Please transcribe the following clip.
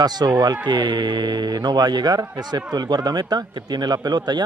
Caso al que no va a llegar, excepto el guardameta que tiene la pelota ya.